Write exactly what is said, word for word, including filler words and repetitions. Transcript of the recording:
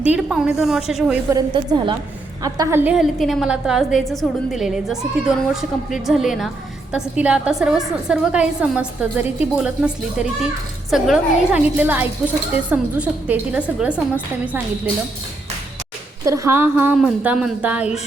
दीड पावणे दोन वर्षाच्या होईपर्यंतच झाला. आता हल्ली हल्ली तिने मला त्रास द्यायचं सोडून दिलेले. जसं ती दोन वर्ष कंप्लीट झाले ना, तसं तिला आता सर्व सर्व काही समजतं. जरी ती बोलत नसली तरी ती सगळं मी सांगितलेलं ऐकू शकते, समजू शकते. तिला सगळं समजतं मी सांगितलेलं. तर हा हा म्हणता म्हणता आयुष्य.